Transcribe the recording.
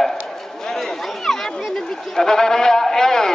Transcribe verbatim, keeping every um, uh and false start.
Categoria E.